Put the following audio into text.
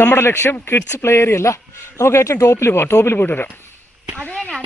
നമ്മുടെ ലക്ഷ്യം kids play area അല്ല, നമുക്ക് ഏറ്റവും ടോപ്പിൽ പോകാം. ടോപ്പിൽ പോയിട്ട് വരാം.